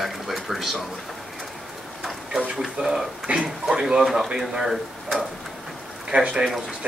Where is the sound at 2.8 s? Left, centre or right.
Centre.